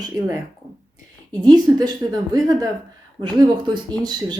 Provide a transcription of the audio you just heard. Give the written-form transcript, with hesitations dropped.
І легко. І дійсно, те, що ти там вигадав, можливо, хтось інший вже.